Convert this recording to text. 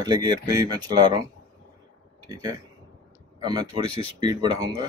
पहले गियर पे ही मैं चला रहा हूँ, ठीक है। अब मैं थोड़ी सी स्पीड बढ़ाऊंगा।